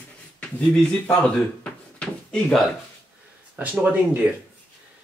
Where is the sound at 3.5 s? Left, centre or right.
Right.